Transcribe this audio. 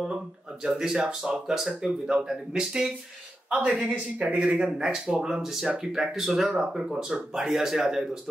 Problem जल्दी से आप सॉल्व कर सकते हो without any mistake. अब देखेंगे इसी कैटेगरी का नेक्स्ट प्रॉब्लम जिससे आपकी प्रैक्टिस हो जाए और आपको कॉन्सेप्ट बढ़िया से आ जाए दोस्तों।